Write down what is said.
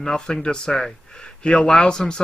Nothing to say. He allows himself.